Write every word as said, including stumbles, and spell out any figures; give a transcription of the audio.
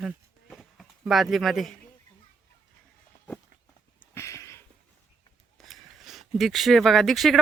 बादलीमध्ये. दीक्षू आहे बघा, दीक्षू इकडे.